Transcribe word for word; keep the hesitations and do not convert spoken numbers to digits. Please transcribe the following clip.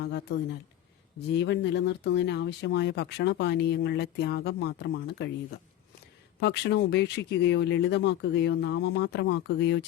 ആകാത്തതിനാൽ ജീവൻ നിലനിർത്തുന്നതിനാവശ്യമായ ഭക്ഷണപാനീയങ്ങളുടെ ത്യാഗം മാത്രമാണ് കഴിയുക. ഭക്ഷണം ഉപേക്ഷിക്കുകയോ ലളിതമാക്കുകയോ നാമമാത്രമാക്കുകയോ.